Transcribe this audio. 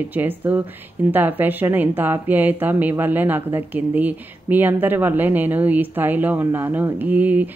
చేస్తూ ఇంత అఫెక్షన్, ఇంత ఆప్యాయత మీ వల్లే నాకు దక్కింది. మీ అందరి వల్లే నేను ఈ స్థాయిలో ఉన్నాను. ఈ